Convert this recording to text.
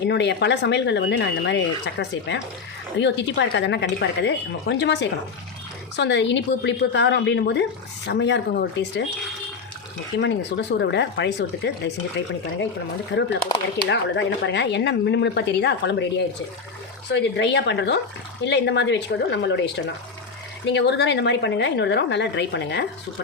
என்னுடைய பல சமையல்களில் வந்து நான் இந்த மாதிரி சக்கரை சேர்ப்பேன். ஐயோ தித்திப்பாக இருக்காதுன்னா கண்டிப்பாக இருக்காது, நம்ம கொஞ்சமாக சேர்க்கணும். ஸோ அந்த இனிப்பு, புளிப்பு, காரம் அப்படின்னும் போது செமையாக இருக்குங்க ஒரு டேஸ்ட்டு. முக்கியமாக நீங்கள் சுட சோறை விட பழைய சோத்துக்கு தயவு செஞ்சு ட்ரை பண்ணி பாருங்கள். இப்போ நம்ம வந்து கருவேப்பிலை போட்டு இறக்கிடலாம், அவ்வளோதான். என்ன பாருங்கள், என்ன மினுமினுப்பாக தெரியுதா? குழம்பு ரெடி ஆயிடுச்சு. ஸோ இது ட்ரையாக பண்ணுறதும் இல்லை இந்த மாதிரி வச்சுக்கிறதும் நம்மளோட இஷ்டம் தான். நீங்கள் ஒரு தரம் இந்த மாதிரி பண்ணுங்கள், இன்னொரு தரம் நல்லா ட்ரை பண்ணுங்கள். சூப்பர்.